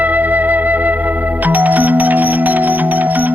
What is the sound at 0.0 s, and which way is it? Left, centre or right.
Music, right.